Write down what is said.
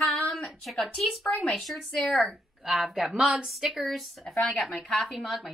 Check out Teespring. My shirt's there. I've got mugs, stickers. I finally got my coffee mug, my